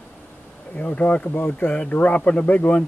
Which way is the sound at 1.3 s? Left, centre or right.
Left.